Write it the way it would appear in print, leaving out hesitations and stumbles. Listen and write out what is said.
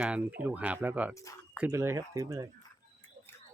งานพี่ลูกหาบแล้วก็ขึ้นไปเลยครับขึ้นไปเลย